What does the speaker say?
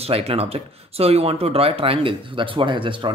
WriteLine object. So you want to draw a triangle. So that's what I have just drawn.